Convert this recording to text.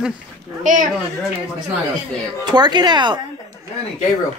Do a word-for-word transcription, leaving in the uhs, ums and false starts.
Here. It's not gonna fit. Twerk it out. Gabriel.